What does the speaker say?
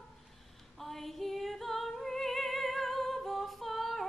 I hear the reel, the far.